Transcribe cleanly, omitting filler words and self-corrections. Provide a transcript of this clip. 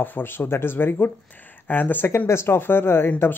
Offer. So that is very good. And the second best offer in terms